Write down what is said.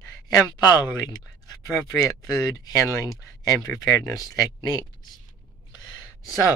and following appropriate food handling and preparedness techniques. So,